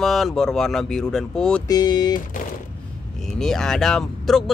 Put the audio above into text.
Berwarna biru dan putih. Ini ada truk.